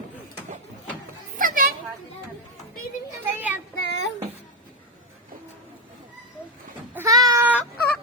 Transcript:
Tabii. Benim de yaptım. Ha.